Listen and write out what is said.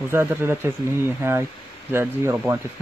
وزائد ال relative اللي هي هاي زائد 0.